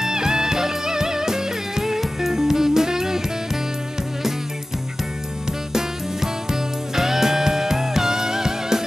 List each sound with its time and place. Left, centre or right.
0.0 s music: right
5.7 s music: centre